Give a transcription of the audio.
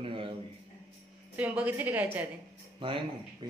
तुम्ही बघितली का याच्या आधी? नाही नाही.